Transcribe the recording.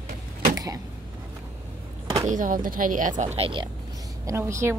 Okay. These all the tidy, that's all tidy up. And over here